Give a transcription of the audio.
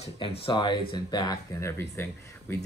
And sides and back and everything. We